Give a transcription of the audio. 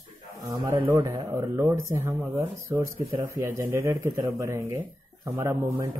हमारा लोड है और लोड से हम अगर सोर्स की तरफ या जनरेटर की तरफ बढ़ेंगे तो हमारा मूवमेंट।